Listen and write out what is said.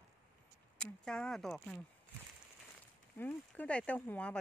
จ้า ดอกหนึ่ง คือได้แต่หัว